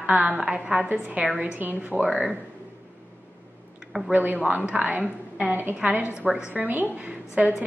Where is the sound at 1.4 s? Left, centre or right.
Right.